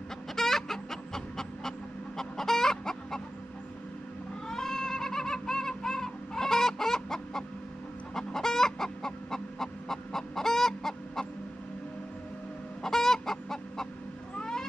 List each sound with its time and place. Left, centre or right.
0.4 s chicken: centre
4.5 s goat: centre
8.1 s chicken: centre
12.8 s chicken: centre
14.3 s cat: centre